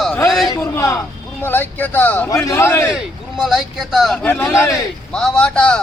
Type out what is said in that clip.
జై కుర్మా. కుర్మల ఐక్యత. వర్ధిల్లాలి. కుర్మల ఐక్యత. వర్ధిల్లాలి. మా వాటా.